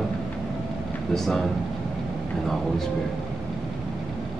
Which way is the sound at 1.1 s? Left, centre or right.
Centre.